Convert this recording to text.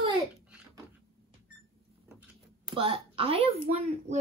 But I have one.